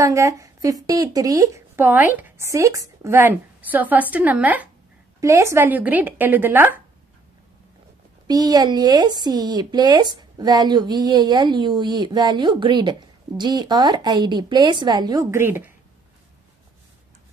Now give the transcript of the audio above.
53.61. So first நம்ம place value grid எழுதலாம். PLACE place value VALUE value grid GRID place value grid.